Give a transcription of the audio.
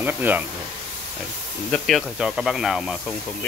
Ngất ngưởng. Đấy, rất tiếc cho các bác nào mà không biết.